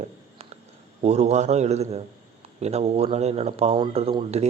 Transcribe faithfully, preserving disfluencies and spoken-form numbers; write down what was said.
ஒரு வாரம் எழுதுங்க. ஏன்னா ஒவ்வொரு நாளும் என்னென்ன பாவன்றது உங்களுக்கு திடீர்னு.